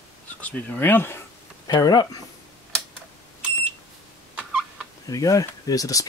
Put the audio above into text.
Just move it around, power it up. There we go, there's the display.